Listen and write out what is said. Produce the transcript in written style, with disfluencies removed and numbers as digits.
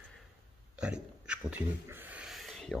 Allez, je continue. Il y